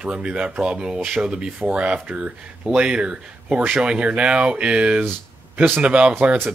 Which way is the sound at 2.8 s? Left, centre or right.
Right.